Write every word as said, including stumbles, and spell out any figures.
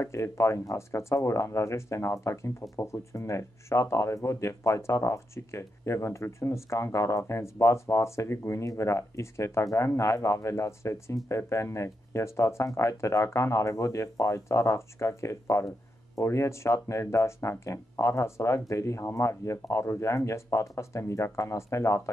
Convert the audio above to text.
Կերպարին, հասկացա, որ անհրաժեշտ են արտաքին փոփոխություններ։ Շատ արևոտ և պայծառ աղջիկ էր, և ընտրությունս կանգ առավ հենց բաց վարսերի գույնի վրա, իսկ հետագայում նաև ավելացրեցին պեպեններ, և ստացանք այդ դրական, արևոտ և պայծառ աղջկա կերպարը, որի հետ շատ ներդաշնակ եմ։ Առհասարակ դերի համար և առօրյայում ես պատրաստ եմ իրականացնել։